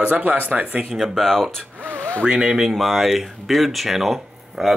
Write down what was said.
I was up last night thinking about renaming my beard channel.